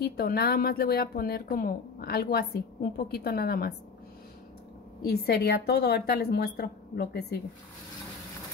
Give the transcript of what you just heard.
Nada más le voy a poner como algo así, un poquito nada más. Y sería todo. Ahorita les muestro lo que sigue.